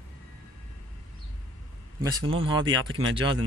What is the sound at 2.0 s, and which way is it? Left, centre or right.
Speech, centre.